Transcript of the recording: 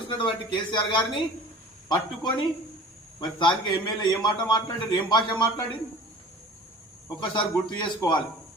చేసినటువంటి కేసీఆర్ గారిని పట్టుకొని మరి స్థానిక ఎమ్మెల్యే ఏ మాట మాట్లాడారు, ఏం భాష మాట్లాడింది ఒక్కసారి గుర్తు చేసుకోవాలి.